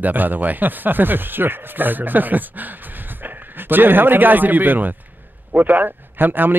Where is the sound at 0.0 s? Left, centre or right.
Right.